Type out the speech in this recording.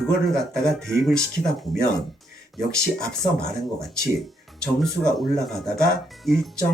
그거를 갖다가 대입을 시키다 보면 역시 앞서 말한 것 같이 점수가 올라가다가 일정